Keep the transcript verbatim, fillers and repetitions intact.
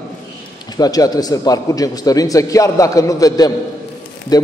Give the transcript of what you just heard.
Și pe aceea trebuie să-l parcurgem cu stăruință, chiar dacă nu vedem. De